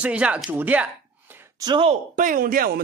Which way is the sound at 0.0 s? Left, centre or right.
Right.